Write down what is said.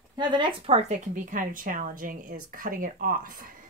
Now the next part that can be kind of challenging is cutting it off.